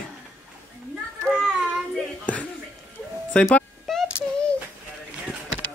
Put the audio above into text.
Say bye.